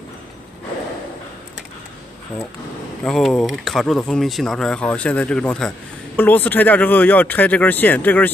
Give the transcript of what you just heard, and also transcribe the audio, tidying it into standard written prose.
好，然后卡住的蜂鸣器拿出来。好，现在这个状态，螺丝拆掉之后要拆这根线，这根。